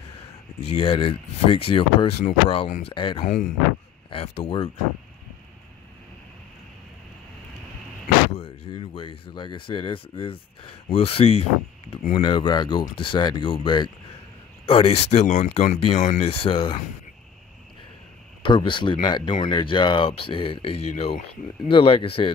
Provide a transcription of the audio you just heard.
You got to fix your personal problems at home after work. But anyways, like I said, we'll see whenever I decide to go back. Are they still going to be on this purposely not doing their jobs? And like I said,